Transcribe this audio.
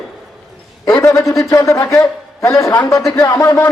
এইভাবে যদি চলতে থাকে তাহলে সাংবাদিকরা আমার মনে।